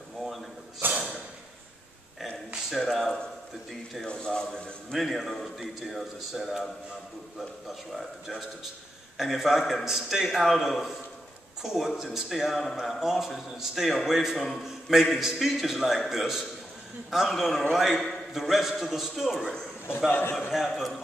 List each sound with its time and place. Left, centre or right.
2.8 s a man's voice: centre
4.1 s a man's voice: centre
4.9 s a man's voice: centre
7.9 s a man's voice: centre
20.1 s a man's voice: left
20.5 s a man's voice: centre